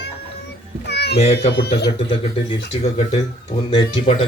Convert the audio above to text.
Makeup ഇട്ടൊക്കെ ഇട്ട് ഇതൊക്കെ ഇട്ട് ലിപ്സ്റ്റിക് ഒക്കെ ഇട്ട് നെറ്റിപ്പട്ടൊക്കെ.